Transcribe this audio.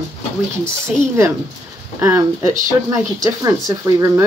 We can see them. It should make a difference if we remove.